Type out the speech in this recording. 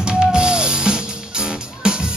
(no speech)